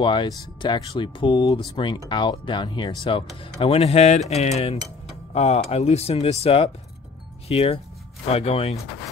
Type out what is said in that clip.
Wise to actually pull the spring out down here. So I went ahead and I loosened this up here by going